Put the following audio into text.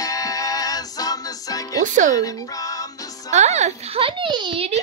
Also, Earth, honey, you need